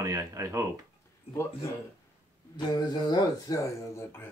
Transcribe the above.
I hope. But there was a lot of the.